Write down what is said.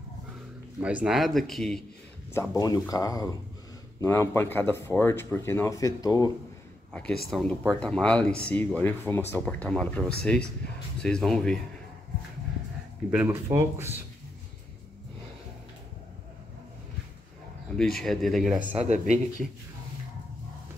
Mas nada que desabone o carro, não é uma pancada forte, porque não afetou a questão do porta-mala em si. Agora eu vou mostrar o porta-mala pra vocês, vocês vão ver. Emblema Focus. A luz de ré dele é engraçada, é bem aqui.